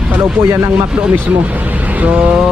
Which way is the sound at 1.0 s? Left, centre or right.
Right.